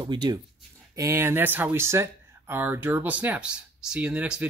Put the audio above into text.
What we do. And that's how we set our durable snaps. See you in the next video.